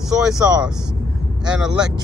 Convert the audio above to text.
Soy sauce and electric.